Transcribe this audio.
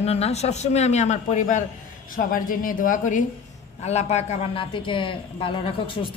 না, সবসময় আমি আমার পরিবার সবার জন্য দোয়া করি। আল্লাহ পাক আমার নাতিকে ভালো রাখুক, সুস্থ।